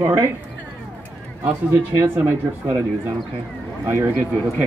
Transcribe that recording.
All right? Also, there's a chance I might drip sweat on you. Is that okay? Oh, you're a good dude. Okay.